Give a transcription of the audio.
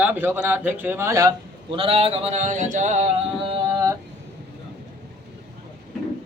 విశోభనార్థే క్షేమాయ పునరాగమనాయ చ.